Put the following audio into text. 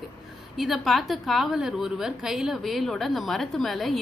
இதை பார்த்த காவலர் ஒருவர் கையில வேலோட அந்த மரத்து மேல